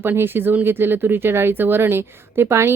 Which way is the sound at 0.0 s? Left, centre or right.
Right.